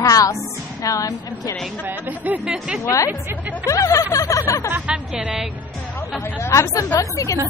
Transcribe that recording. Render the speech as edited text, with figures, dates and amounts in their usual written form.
House. No, I'm kidding, but what? I'm kidding. I have some books you can